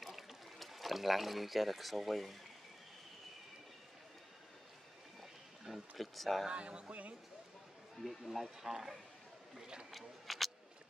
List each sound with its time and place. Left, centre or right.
0.0 s a sound: centre
5.7 s speech: centre
6.5 s speech: right
8.0 s speech: centre
8.3 s speech: centre
9.8 s single-lens reflex camera: centre